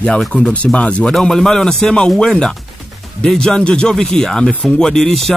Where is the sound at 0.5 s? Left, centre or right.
Left.